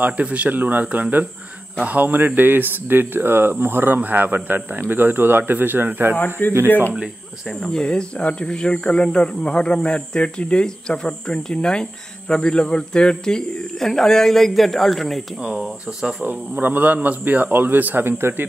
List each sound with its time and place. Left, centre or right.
0.2 s speech: right
6.1 s speech: left
7.7 s speech: centre
15.5 s speech: centre
16.2 s speech: right